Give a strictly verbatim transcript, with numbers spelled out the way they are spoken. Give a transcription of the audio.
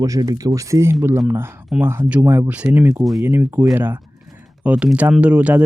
বসে ঢুকে পড়ছি, বুঝলাম না। ওমা, জুমায় পড়ছে। এনিমি কই, এনিমি কই এরা? ও তুমি চান্দের চাঁদের।